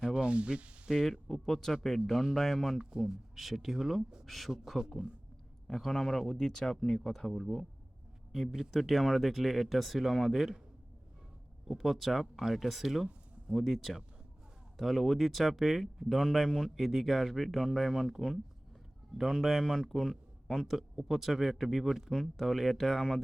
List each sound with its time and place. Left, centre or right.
0.0 s a sound: right
0.9 s speech: centre
1.3 s a man's voice: centre
5.6 s a man's voice: centre
11.7 s a man's voice: centre